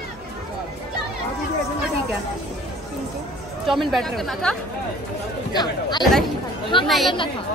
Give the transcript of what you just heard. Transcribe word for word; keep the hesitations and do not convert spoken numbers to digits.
ठीक है, chowmein better करना था। लड़ाई नहीं।